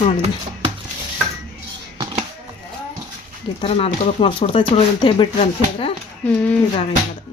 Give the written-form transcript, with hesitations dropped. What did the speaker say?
ನೋಡಿ, ಈ ಥರ ನಾದ್ಕೋಬೇಕು. ಮತ್ತು ಸುಡ್ತೈತೆ ಸುಡೋದು ಅಂತ ಬಿಟ್ರೆ ಅಂತ ಹೇಳಿದ್ರೆ ಇದಾಗಂಗಿಲ್ಲ ಅದು.